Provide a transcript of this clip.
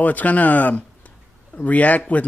It's gonna react with